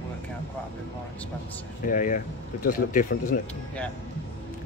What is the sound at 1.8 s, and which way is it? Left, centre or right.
Speech, left.